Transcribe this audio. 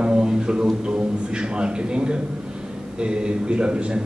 Abbiamo introdotto un ufficio marketing e qui rappresento.